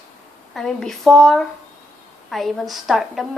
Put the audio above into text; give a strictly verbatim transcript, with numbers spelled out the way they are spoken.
I mean before I even start the